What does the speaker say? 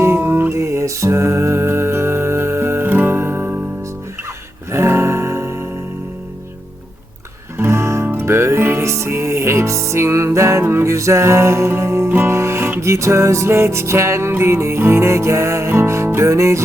Diye söz ver. Böylesi hepsinden güzel. Git özlet kendini, yine gel. Döneceğim.